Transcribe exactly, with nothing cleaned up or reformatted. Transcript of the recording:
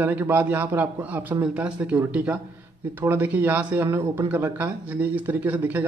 जाने के बाद यहाँ पर आपको ऑप्शन मिलता है सिक्योरिटी का। ये थोड़ा देखिए यहाँ से हमने ओपन कर रखा है इसलिए इस तरीके से दिखेगा।